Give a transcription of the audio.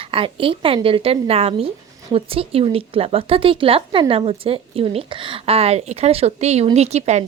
আর এই প্যান্ডেলটার নামই হচ্ছে ইউনিক ক্লাব, অর্থাৎ এই ক্লাবটার নাম হচ্ছে ইউনিক। আর এখানে সত্যি ইউনিকই প্যান্ডেল।